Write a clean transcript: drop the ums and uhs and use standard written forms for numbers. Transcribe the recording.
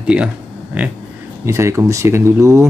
Lah. Ni saya akan bersihkan dulu.